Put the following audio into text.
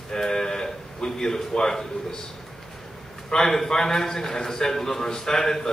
will be required to do this. Private financing, as I said, we don't understand it, but